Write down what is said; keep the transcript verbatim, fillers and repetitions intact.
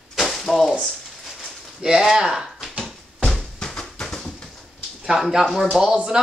Balls. Yeah. Cotton got more balls than